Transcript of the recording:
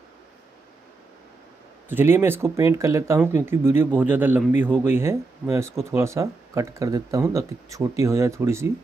तो चलिए मैं इसको पेंट कर लेता हूँ, क्योंकि वीडियो बहुत ज़्यादा लंबी हो गई है। मैं इसको थोड़ा सा कट कर देता हूँ ताकि छोटी हो जाए थोड़ी सी।